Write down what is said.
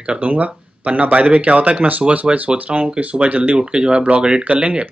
कर दूंगा। पन्ना bye the way क्या होता है कि मैं सुबह सुबह सोच रहा हूँ कि सुबह जल्दी उठ के जो है ब्लॉग एडिट कर लेंगे।